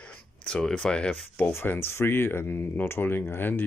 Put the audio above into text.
So if I have both hands free and not holding a handy,